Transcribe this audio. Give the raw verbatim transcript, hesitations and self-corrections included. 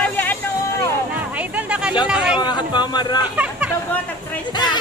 Ano? Idol na kanila. Shout out mga katpamara. Tubo, tag trenta.